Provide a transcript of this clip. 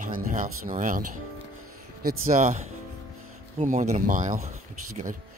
Behind the house and around. It's a little more than a mile, which is good.